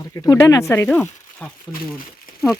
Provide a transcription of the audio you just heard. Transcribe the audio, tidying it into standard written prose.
ವುಡನಾ sir ಇದು? ಹಾಂ, fully wood.